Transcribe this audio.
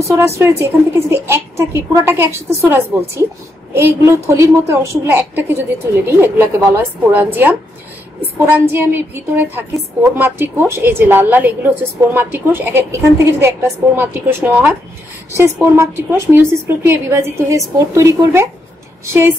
Soros রয়েছে, এখান থেকে যদি একটাকে, পুরোটাকে একসাথে সোরাস বলছি, এইগুলো থলির মতো অংশগুলো একটাকে যদি তুলে নিই, এগুলোকে বলা হয় স্পোরাঞ্জিয়াম। স্পোরাঞ্জিয়ামের ভিতরে থাকে স্পোর মাতৃকোষ, এই যে লাল লাল এগুলো হচ্ছে স্পোর মাতৃকোষ। এখান থেকে যদি একটা স্পোর মাতৃকোষ নেওয়া হয়, সে স্পোর মাতৃকোষ মিয়োসিস প্রক্রিয়ায় বিভাজিত হয়ে স্পোর তৈরি করবে। সেই